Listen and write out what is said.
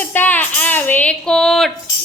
આવે કોટ.